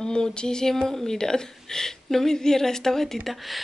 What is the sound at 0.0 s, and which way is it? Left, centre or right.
Speech, left.